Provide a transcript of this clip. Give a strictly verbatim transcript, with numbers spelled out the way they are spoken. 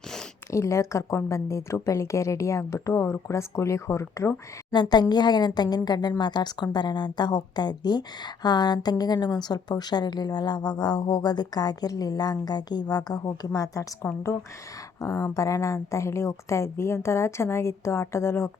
ಇಲ್ಲೇ ಕರ್ಕೊಂಡು ಬಂದಿದ್ದರು. ಬೆಳಿಗ್ಗೆ ರೆಡಿ ಆಗಿಬಿಟ್ಟು ಅವರು ಕೂಡ ಸ್ಕೂಲಿಗೆ ಹೊರಟರು. ನನ್ನ ತಂಗಿ ಹಾಗೆ ನನ್ನ ತಂಗಿನ ಗಂಡನ ಮಾತಾಡ್ಸ್ಕೊಂಡು ಬರೋಣ ಅಂತ ಹೋಗ್ತಾ ಇದ್ವಿ. ನನ್ನ ತಂಗಿ ಗಂಡಂಗೆ ಒಂದು ಸ್ವಲ್ಪ ಹುಷಾರಿರ್ಲಿಲ್ವಲ್ಲ, ಅವಾಗ ಹೋಗೋದಕ್ಕಾಗಿರಲಿಲ್ಲ. ಹಂಗಾಗಿ ಇವಾಗ ಹೋಗಿ ಮಾತಾಡಿಸ್ಕೊಂಡು ಬರೋಣ ಅಂತ ಹೇಳಿ ಹೋಗ್ತಾ ಇದ್ವಿ. ಒಂಥರ ಚೆನ್ನಾಗಿತ್ತು ಆಟೋದಲ್ಲಿ ಹೋಗ್ತಾ.